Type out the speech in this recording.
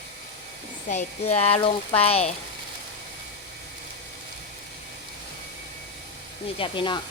ใส่เกลือลงไป นี่จ้ะพี่น้อง